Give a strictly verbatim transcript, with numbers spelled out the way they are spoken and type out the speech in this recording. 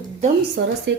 એકદમ સરસ એક.